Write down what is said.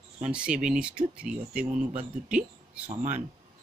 সমান 7:3, অতএব অনুপাত দুটি সমান।